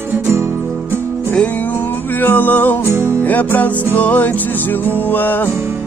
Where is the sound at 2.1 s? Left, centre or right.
Left.